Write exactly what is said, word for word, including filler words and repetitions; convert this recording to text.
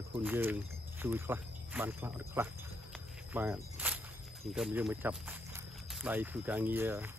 ខ្លួនយើងជួយខ្លះបានខ្លះអត់ខ្លះបាទអញ្ចឹងយើងមកចាប់ដៃធ្វើការងារ។